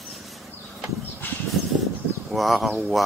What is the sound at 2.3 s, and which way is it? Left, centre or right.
Speech, centre.